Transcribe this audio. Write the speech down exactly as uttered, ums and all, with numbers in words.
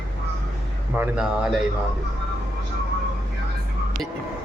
മണി നാലായി, നാല്.